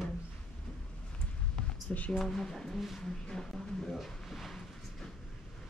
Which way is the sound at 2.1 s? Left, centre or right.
Centre.